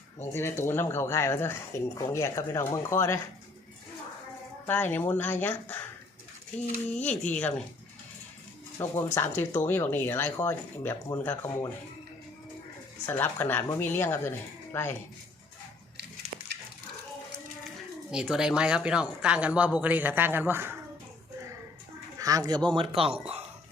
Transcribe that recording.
บางทีในตัวน้ำเขาค่ายมาเถอะขึ้นของแยกครับพี่น้องเมืองข้อนะ ใต้ในมุนอายะ ที่ครับนี่ นกผม30ตัวมีแบบนี้ลายข้อแบบมุนครับขมูล สลับขนาดว่ามีเลี่ยงครับตัวนี้ไล่ นี่ตัวใดไหมครับพี่น้องต่างกันว่าบุคลิกกับต่างกันว่า ห่างเกือบบ่หมดกล่อง